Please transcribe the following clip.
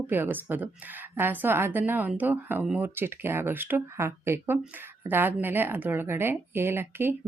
ಉಪಯೋಗಿಸ್ಬೋದು. ಸೊ ಅದನ್ನು ಒಂದು 3 ಚಿಟಿಕೆ ಆಗೋಷ್ಟು ಹಾಕಬೇಕು. ಅದಾದಮೇಲೆ ಅದರೊಳಗಡೆ ಏಲಕ್ಕಿ.